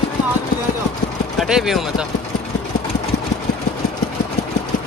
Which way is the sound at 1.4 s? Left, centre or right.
Centre.